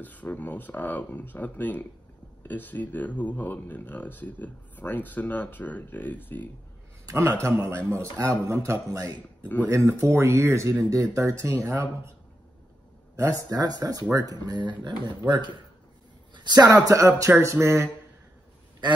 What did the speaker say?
For most albums, I think it's either who holding it now. It's either Frank Sinatra or Jay-Z. I'm not talking about like most albums. I'm talking like in the 4 years he done did 13 albums. That's working, man. That man working. Shout out to Upchurch, man.